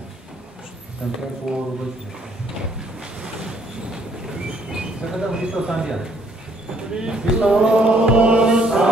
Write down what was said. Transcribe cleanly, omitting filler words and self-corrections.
Suntem cu o rugăciune. Să cântăm Hristos a înviat. Hristos.